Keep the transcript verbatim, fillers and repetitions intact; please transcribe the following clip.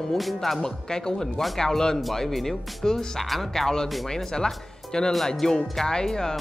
Muốn chúng ta bật cái cấu hình quá cao lên, bởi vì nếu cứ xả nó cao lên thì máy nó sẽ lắc. Cho nên là dù cái.